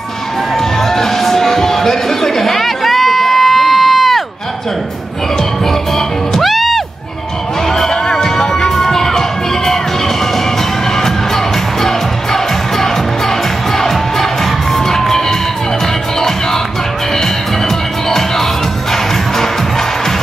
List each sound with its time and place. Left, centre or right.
0.6 s music: centre
5.7 s music: centre
6.4 s music: centre
7.6 s music: centre
7.9 s music: left
18.1 s music: centre